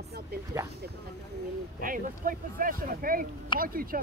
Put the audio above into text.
Yeah. Hey, let's play possession, okay? Talk to each other.